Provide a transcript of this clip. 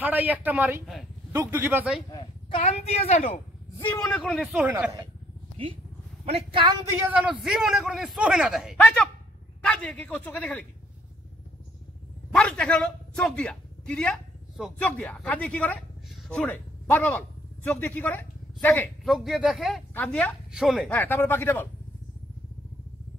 ছাড়াই একটা মারি, ডুগডুগি বাজাই, কান দিয়ে যেন জীবনে কোনোদিন সোহে না দেয়। কি মানে কান দিয়ে যেন জীবনে কোনোদিন সোহে না দেয়। চুপ! কান দিয়ে কি চোখে দেখে নাকি? মানুষ দেখে হলো চোখ দিয়া। কি দিয়া? চোখ দিয়া। কান দিয়ে কি করে? শুনে। বারবার বল, চোখ দিয়ে কি করে? দেখে। চোখ দিয়ে দেখে, কান দিয়া শোনে। হ্যাঁ, তারপরে বাকিটা বল।